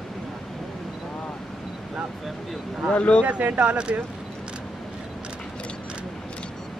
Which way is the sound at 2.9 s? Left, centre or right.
Left.